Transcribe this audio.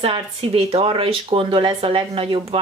Zárt szívét, arra is gondol, ez a legnagyobb.